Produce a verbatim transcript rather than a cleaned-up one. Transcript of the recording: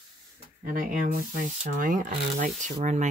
And I am with my sewing. I like to run my